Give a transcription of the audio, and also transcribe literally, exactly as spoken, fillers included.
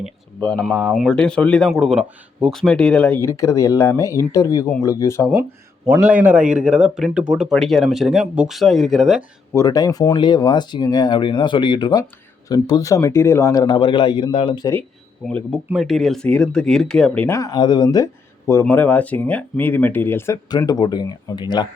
இப்போ நம்ம அவங்கள்ட்டையும் சொல்லி தான் கொடுக்குறோம். புக்ஸ் மெட்டீரியலாக இருக்கிறது எல்லாமே இன்டர்வியூக்கு உங்களுக்கு யூஸ் ஆகும். ஒன்லைனராக இருக்கிறத பிரிண்ட்டு போட்டு படிக்க ஆரம்பிச்சிடுங்க. புக்ஸாக இருக்கிறத ஒரு டைம் ஃபோன்லேயே வாசிச்சுக்குங்க அப்படின்னு தான் சொல்லிக்கிட்டு இருக்கோம். ஸோ புதுசாக மெட்டீரியல் வாங்குகிற நபர்களாக இருந்தாலும் சரி, உங்களுக்கு புக் மெட்டீரியல்ஸ் இருந்து இருக்குது அப்படின்னா அது வந்து ஒரு முறை வாசிச்சுக்கோங்க. மீதி மெட்டீரியல்ஸை பிரிண்ட்டு போட்டுக்கோங்க. ஓகேங்களா?